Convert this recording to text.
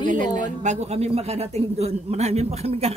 Bago kami makarating doon, marami pa kami.